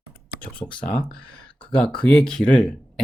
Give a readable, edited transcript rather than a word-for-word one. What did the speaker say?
접속사. 그가 그의 길을.